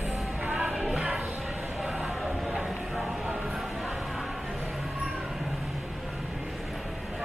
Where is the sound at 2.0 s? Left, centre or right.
Centre.